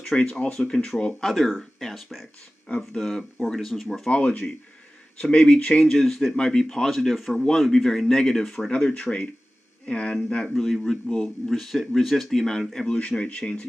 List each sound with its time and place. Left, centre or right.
0.1 s speech: left
1.2 s speech: centre
2.9 s speech: centre
4.1 s speech: left
5.7 s speech: centre
8.7 s speech: left
12.7 s speech: centre